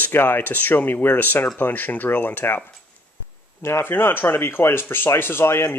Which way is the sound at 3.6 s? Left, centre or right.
Left.